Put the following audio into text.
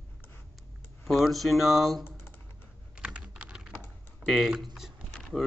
Proportional baked.